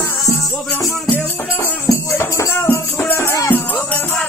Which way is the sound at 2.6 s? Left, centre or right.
Left.